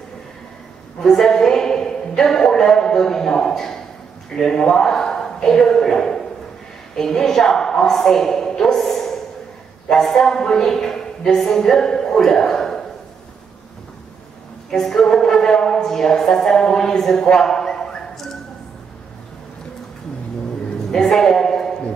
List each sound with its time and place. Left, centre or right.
1.0 s a woman's voice: centre
8.8 s a sound: centre
9.8 s a woman's voice: centre
14.7 s speech: centre
20.9 s a woman's voice: centre